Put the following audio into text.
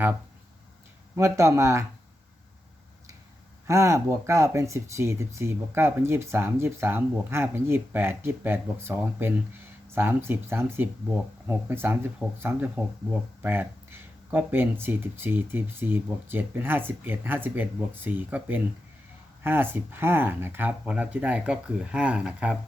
ครับ งวดต่อมา5บวก9เป็น14 14บวก9เป็น23 23บวก5เป็น28 28บวก2เป็น30 30บวก6เป็น36 36บวก8ก็เป็น44 44บวก7เป็น51 51บวก4ก็เป็น55นะครับผลลัพธ์ที่ได้ก็คือ5นะครับ